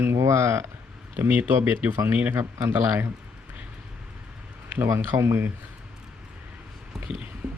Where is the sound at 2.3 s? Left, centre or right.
Right.